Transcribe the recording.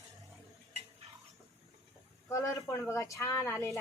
Colour पण बघा छान आलेला.